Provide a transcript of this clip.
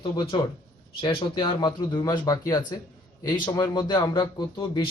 বছর শেষ হতে আর মাত্র 2 মাস বাকি আছে। এই সময়ের মধ্যে আমরা কত বেশি।